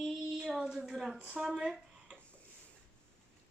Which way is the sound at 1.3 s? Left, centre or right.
Centre.